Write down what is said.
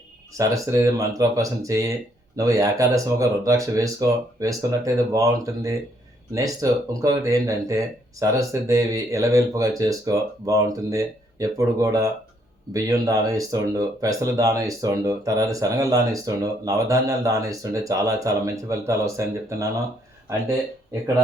సరస్వతి మంత్రోపాసన చేయి. నువ్వు ఏకాదశముగా రుద్రాక్ష వేసుకున్నట్టయితే బాగుంటుంది. నెక్స్ట్ ఇంకొకటి ఏంటంటే సరస్వతి దేవి ఎలవేల్పుగా చేసుకో, బాగుంటుంది. ఎప్పుడు కూడా బియ్యం దానం ఇస్తుండు, పెసలు దానం ఇస్తుండు, తర్వాత శనగలు దానం ఇస్తుండు, నవధాన్యాలు దానం ఇస్తుండే చాలా చాలా మంచి ఫలితాలు వస్తాయని చెప్తున్నాను. అంటే ఇక్కడ.